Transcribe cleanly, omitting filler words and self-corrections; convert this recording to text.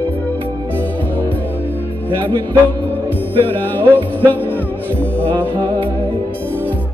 That we don't build our hopes up too high.